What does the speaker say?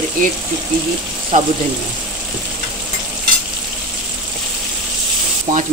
एक चुटकी ही साबुत धनिया। 5।